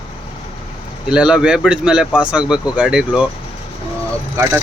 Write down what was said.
ಇಲ್ಲೆಲ್ಲ way bridge ಮೇಲೆ pass ಆಗಬೇಕು ಗಾಡಿಗಳು. ಕಾಟಾ.